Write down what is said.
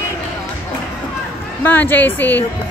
Come on, JC.